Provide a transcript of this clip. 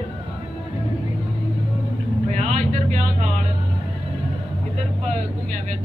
اوئے آ ایدھر پیا تھال، کدھر گھمیا پھردا؟